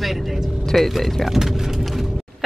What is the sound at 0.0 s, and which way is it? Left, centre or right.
A woman's voice, centre.